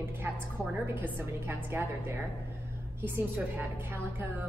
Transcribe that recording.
Cat's Corner because so many cats gathered there. He seems to have had a calico.